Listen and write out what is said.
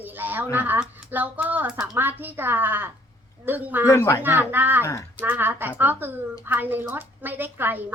แล้วนะคะ เราก็สามารถที่จะ ดึงมา เคลื่อนไหว ใช้งานได้ ได้ นะคะ แต่ก็คือภายในรถไม่ได้ไกล